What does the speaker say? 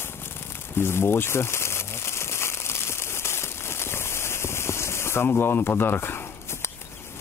Бейсболочка. Самый главный подарок.